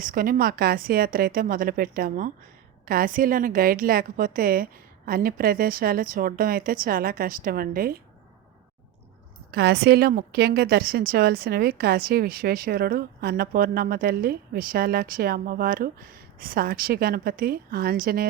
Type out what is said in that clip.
తీసుకొని మా కాశీయాత్ర అయితే మొదలుపెట్టాము. కాశీలోని గైడ్ లేకపోతే అన్ని ప్రదేశాలు చూడడం అయితే చాలా కష్టమండి. కాశీలో ముఖ్యంగా దర్శించవలసినవి కాశీ విశ్వేశ్వరుడు, అన్నపూర్ణమ్మ తల్లి, విశాలాక్షి అమ్మవారు, సాక్షి గణపతి, ఆంజనేయ.